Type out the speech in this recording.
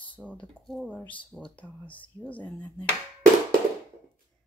So the colors what I was using and.